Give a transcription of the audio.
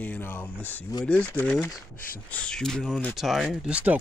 And let's see what this does. Shoot it on the tire. This stuff